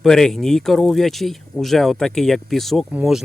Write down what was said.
Перегній коров'ячий, уже отакий, як пісок, можна.